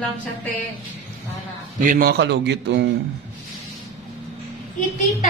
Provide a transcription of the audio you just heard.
Lang siya, te. Para. Ngayon mga kalugit, Itita.